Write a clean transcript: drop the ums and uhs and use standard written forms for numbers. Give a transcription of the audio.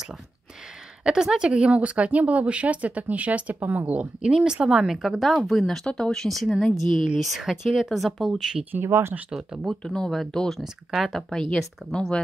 Это, знаете, как я могу сказать, не было бы счастья, так несчастье помогло. Иными словами, когда вы на что-то очень сильно надеялись, хотели это заполучить, и неважно, что это, будь то новая должность, какая-то поездка, новые